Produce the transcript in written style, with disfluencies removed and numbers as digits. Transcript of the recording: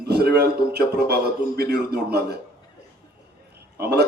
दुसऱ्या वेळेला तुमच्या प्रभागातून बिनविरोध निवडून आले. आम्हाला.